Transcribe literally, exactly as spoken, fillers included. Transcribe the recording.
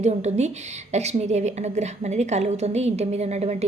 ఉంటుంది. లక్ష్మీదేవి అనుగ్రహం అనేది కలుగుతుంది. ఇంటి మీద ఉన్నటువంటి.